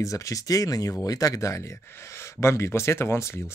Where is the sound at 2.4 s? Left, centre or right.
Left.